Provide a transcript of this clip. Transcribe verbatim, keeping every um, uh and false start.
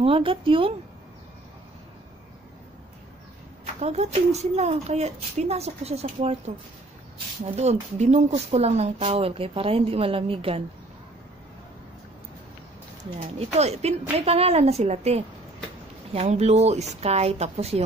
Ngagat yun. Kagatin sila. Kaya pinasok ko siya sa kwarto. Na doon, binungkos ko lang ng towel kaya para hindi malamigan. Yan. Ito, pin, may pangalan na sila, te. Yung blue, sky, tapos yung